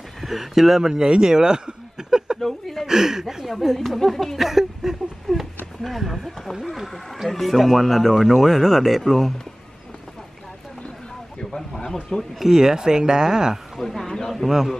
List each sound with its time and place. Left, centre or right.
0.2 s speech: centre
1.0 s speech: right
2.4 s speech: centre
2.9 s speech: centre
3.4 s speech: centre
4.5 s speech: centre
11.5 s speech: centre
12.5 s speech: right
13.7 s speech: centre